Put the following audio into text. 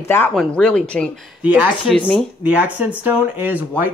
That one really changed. Excuse me? The accent stone is white.